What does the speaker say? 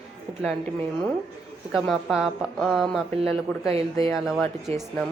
ఇట్లాంటి మేము ఇంకా మా పాప మా పిల్లలు కూడా ఇదే అలవాటు చేసినాము.